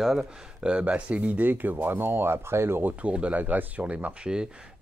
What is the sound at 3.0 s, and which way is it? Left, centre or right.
Speech, right.